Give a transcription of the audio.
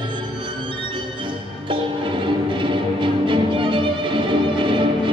(no speech)